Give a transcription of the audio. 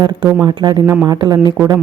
గారితో మాట్లాడిన మాటలన్నీ కూడా.